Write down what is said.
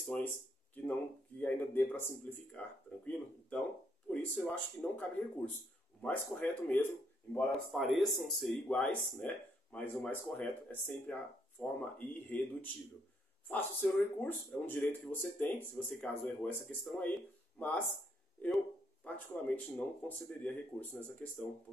Questões que ainda dê para simplificar, tranquilo? Então, por isso eu acho que não cabe recurso. O mais correto mesmo, embora elas pareçam ser iguais, né? Mas o mais correto é sempre a forma irredutível. Faça o seu recurso, é um direito que você tem, se você caso errou essa questão aí, mas eu particularmente não concederia recurso nessa questão.